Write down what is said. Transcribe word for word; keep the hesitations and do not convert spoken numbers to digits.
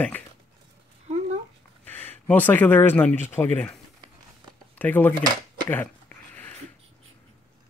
Think? I don't know. Most likely there is none. You just plug it in. Take a look again. Go ahead.